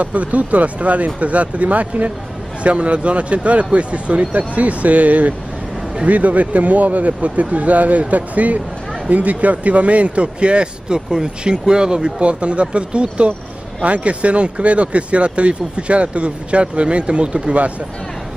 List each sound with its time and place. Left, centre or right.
0.0 s speech: right
2.6 s speech: right
12.2 s speech: right